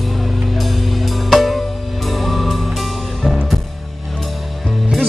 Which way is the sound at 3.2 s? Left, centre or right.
Centre.